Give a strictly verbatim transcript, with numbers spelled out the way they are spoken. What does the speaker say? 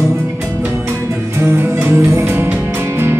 너의 그 하루에.